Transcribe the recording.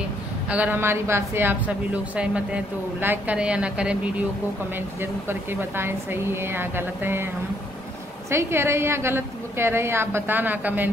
अगर हमारी बात से आप सभी लोग सहमत हैं तो लाइक करें या ना करें, वीडियो को कमेंट जरूर करके बताएं सही है या गलत है, हम सही कह रहे हैं या गलत कह रहे हैं, आप बताना कमेंट।